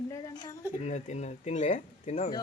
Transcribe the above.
తిన్న తిన్న తినలే, తిన్నావు.